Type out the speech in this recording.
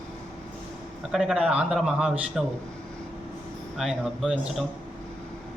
అక్కడక్కడ ఆంధ్ర మహావిష్ణువు ఆయన ఉద్భవించటం.